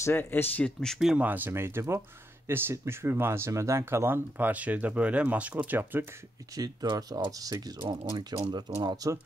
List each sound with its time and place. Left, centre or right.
0.0 s speech: left
0.7 s speech: centre
0.9 s speech: centre
1.2 s speech: right
6.5 s speech: right
7.9 s speech: right